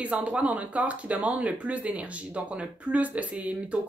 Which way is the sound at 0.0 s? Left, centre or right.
Right.